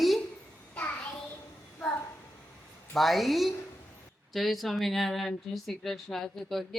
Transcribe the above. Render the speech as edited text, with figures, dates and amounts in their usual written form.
બાઈ. જય સ્વામિનારાયણ, જય શ્રી કૃષ્ણ. આજે તો.